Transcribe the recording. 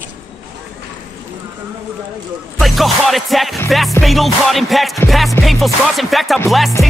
Like a heart attack, fast fatal heart impact, past painful scars, in fact I blast.